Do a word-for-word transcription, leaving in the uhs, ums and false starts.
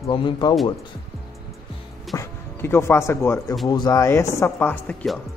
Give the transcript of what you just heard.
Vamos limpar o outro. O que que eu faço agora? Eu vou usar essa pasta aqui, ó.